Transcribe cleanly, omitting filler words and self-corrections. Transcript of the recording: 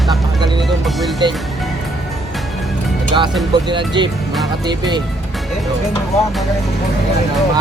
Napakagaling nito mag-welding. Nag-assemble din ng jeep, mga ka-TV. Ayan,